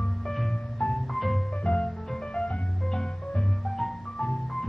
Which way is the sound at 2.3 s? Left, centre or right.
Left.